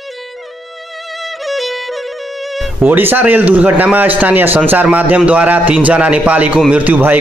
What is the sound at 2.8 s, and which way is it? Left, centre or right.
A man's voice, right.